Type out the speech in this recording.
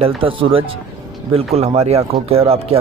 ढलता सूरज बिल्कुल हमारी आंखों के और आपकी।